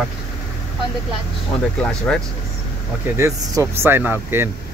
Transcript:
On the clutch. On the clutch, right? Yes. Okay, there's stop sign again.